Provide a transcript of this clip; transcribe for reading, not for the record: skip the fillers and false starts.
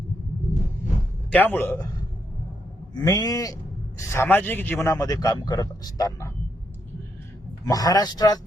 त्यामुळं मी सामाजिक जीवनामध्ये काम करत असताना महाराष्ट्रात.